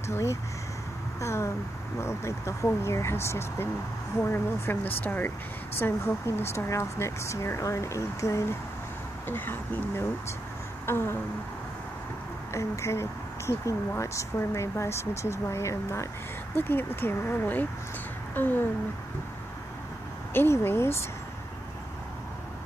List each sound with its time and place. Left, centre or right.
0.1 s speech: left
9.3 s speech: left
12.5 s speech: left
16.5 s speech: left
20.3 s speech: left